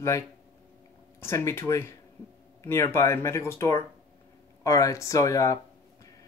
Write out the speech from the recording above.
Like, send me to a nearby medical store. Alright, so yeah.